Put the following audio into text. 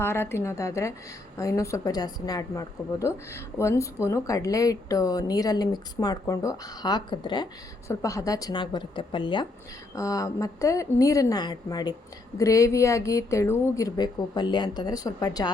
ಖಾರ ತಿನ್ನೋದಾದರೆ ಇನ್ನೂ ಸ್ವಲ್ಪ ಜಾಸ್ತಿನೇ ಆ್ಯಡ್ ಮಾಡ್ಕೋಬೋದು. ಒಂದು ಸ್ಪೂನು ಕಡಲೆ ಹಿಟ್ಟು ನೀರಲ್ಲಿ ಮಿಕ್ಸ್ ಮಾಡಿಕೊಂಡು ಹಾಕಿದ್ರೆ ಸ್ವಲ್ಪ ಹದ ಚೆನ್ನಾಗಿ ಬರುತ್ತೆ ಪಲ್ಯ. ಮತ್ತು ನೀರನ್ನು ಆ್ಯಡ್ ಮಾಡಿ. ಗ್ರೇವಿಯಾಗಿ ತೆಳುಗಿರಬೇಕು ಪಲ್ಯ ಅಂತಂದರೆ ಸ್ವಲ್ಪ ಜಾಸ್ತಿ.